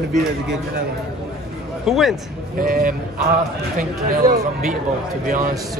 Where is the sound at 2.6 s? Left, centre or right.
Right.